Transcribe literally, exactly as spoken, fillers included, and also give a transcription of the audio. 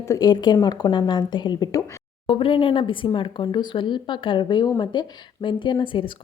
Hair care ಮಾಡ್ಕೊಳೋಣ ಅಂತ ಹೇಳಿಬಿಟ್ಟು ಕೊಬ್ಬರಿ ಎಣ್ಣೆನ ಬಿಸಿ ಮಾಡಿಕೊಂಡು ಸ್ವಲ್ಪ ಕರಿಬೇವು ಮತ್ತು ಮೆಂತ್ಯನ ಸೇರಿಸ್ಕೊಂಡು.